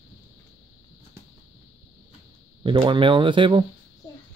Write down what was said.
We don't want mail on the table? Yeah.